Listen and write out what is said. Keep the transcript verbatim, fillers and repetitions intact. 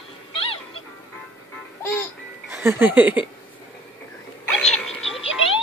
What should we do today?